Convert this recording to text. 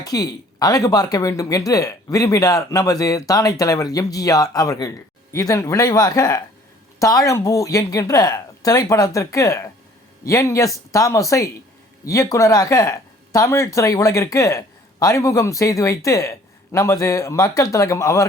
அழகு பார்க்க வேண்டும் என்று விரும்பினார் நமது தானை தலைவர் எம்ஜிஆர் அவர்கள். இதன் விளைவாக தாழம்பூ என்கின்ற திரைப்படத்திற்கு NS தாமஸை இயக்குனராக தமிழ் திரை உலகிற்கு அறிமுகம் செய்து வைத்து நமது மக்கள் திலகம் அவர்.